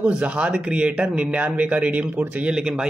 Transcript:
जहाद creator 99 का redeem code चाहिए, लेकिन भाई।